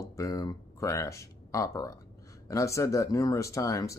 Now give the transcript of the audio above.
Boom, crash, opera. And I've said that numerous times.